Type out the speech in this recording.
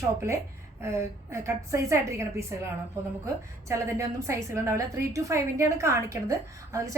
ഷോപ്പിലെ cut size ആയിട്ടിരിക്കുന്ന പീസുകളാണ്. അപ്പോൾ നമുക്ക് ചിലതിന്റെ ഒന്നും സൈസുകൾ ഉണ്ടാവില്ല. 3 to 5-ന്റെയാണ് കാണിക്കുന്നത്. അതിൽ.